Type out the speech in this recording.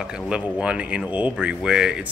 Level 1 in Albury, where it's